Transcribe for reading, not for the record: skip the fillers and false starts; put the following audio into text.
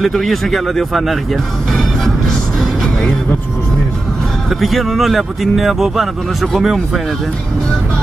Λειτουργήσουν κι άλλα δύο φανάρια. Θα γίνει εδώ τους Βοσνίες. Θα πηγαίνουν όλοι από πάνω από το νοσοκομείο, μου φαίνεται.